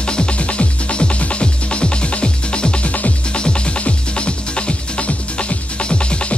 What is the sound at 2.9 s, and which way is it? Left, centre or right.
Music, left.